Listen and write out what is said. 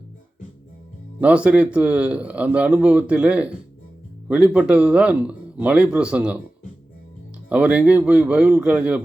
நாசரேத்து அந்த அனுபவத்திலே வெளிப்பட்டது தான் மலை பிரசங்கம். அவர் எங்கேயும் போய் பைபிள் காலேஜில்.